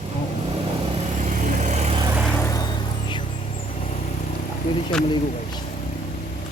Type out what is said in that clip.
Oo. Pwede siya maligo, guys.